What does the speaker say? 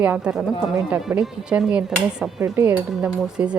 ಯಾವ ಥರನೂ ಕಮೆಂಟ್ ಹಾಕ್ಬೇಡಿ. ಕಿಚನ್ಗೆ ಅಂತಲೇ ಸಪ್ರೇಟು 2ರಿಂದ 3 ಸೀಸರ್.